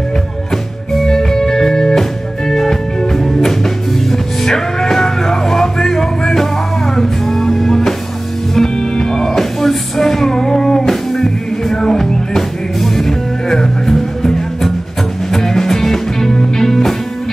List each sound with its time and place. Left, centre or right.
1.0 s music: centre